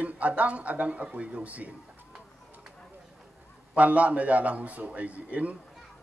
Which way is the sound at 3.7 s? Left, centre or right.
Right.